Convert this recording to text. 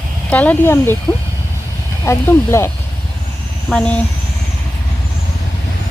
Caladium দেখুন একদম black, মানে।